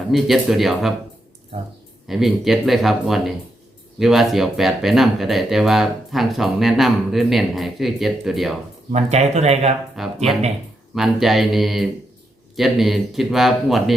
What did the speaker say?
มี7ตัวเดียวครับ ครับ ให้วิ่ง7เลยครับงวดนี้ หรือว่าเสี่ยว8ไปนํก็ได้ แต่ว่าทางช่องแนะนำหรือเน้นให้คือ7ตัวเดียว มันใจตัวใดครับ ครับ 7นี่ มันใจนี่7นี่คิดว่างวดนี้